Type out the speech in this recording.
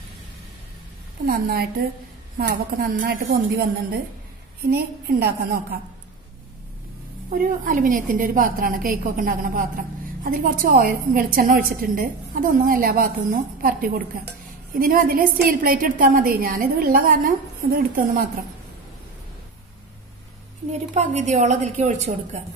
അപ്പം നന്നായിട്ട് മാവൊക്കെ നന്നായിട്ട് പൊന്തി വന്നിട്ടുണ്ട്. ഇനി ഉണ്ടാക്കാൻ നോക്കാം. ഒരു അലുമിനിയത്തിന്റെ ഒരു പാത്രമാണ്, കേക്കൊക്കെ ഉണ്ടാക്കുന്ന പാത്രം. അതിൽ കുറച്ച് ഓയിൽ, വെളിച്ചെണ്ണ ഒഴിച്ചിട്ടുണ്ട്. അതൊന്നും എല്ലാ ഭാഗത്തുനിന്നും പരട്ടി കൊടുക്കുക. ഇതിനും അതിൽ സ്റ്റീൽ പ്ലേറ്റ് എടുത്താൽ മതി. ഞാനിത് ഉള്ള കാരണം ഇത് എടുത്തെന്ന് മാത്രം. ഇനി ഒരു പകുതിയോളം അതിലേക്ക് ഒഴിച്ചു കൊടുക്കുക.